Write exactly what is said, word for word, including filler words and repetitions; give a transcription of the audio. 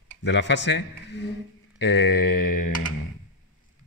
De la fase. Eh,